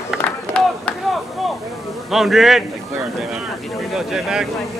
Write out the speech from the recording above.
Come on, Jared. Here you go, J-Mac.